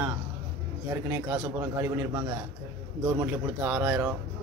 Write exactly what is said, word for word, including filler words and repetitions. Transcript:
ஏற்கனவே காசை பூரா காலி பண்ணியிருப்பாங்க. கவர்மெண்ட்டில் கொடுத்த ஆறாயிரம்.